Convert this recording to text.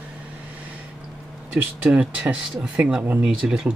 Just test, I think that one needs a little